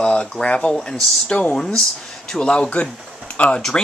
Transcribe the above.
gravel and stones to allow good drainage.